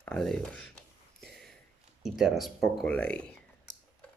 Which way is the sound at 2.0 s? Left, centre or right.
Centre.